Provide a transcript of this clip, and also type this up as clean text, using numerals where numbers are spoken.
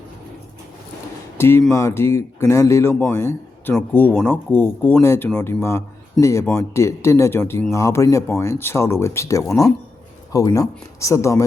ဒီမှာဒီဂဏန်းလေးလုံးပေါင်းရင်ကျွန်တော်9ပေါ့နော်9 9နဲ့ကျွန်တော်ဒီမှာ2ရပေါင်း1 1နဲ့ကျွန်တော်ဒီ5 break နဲ့ပေါင်းရင်6လို့ပဲဖြစ်တယ်ပေါ့နော်ဟုတ်ပြီနော်ဆက်သွားမယ်။